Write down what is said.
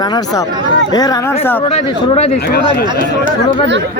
Runners up, A runners up.